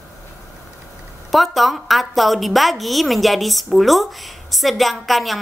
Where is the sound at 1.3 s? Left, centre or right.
Centre.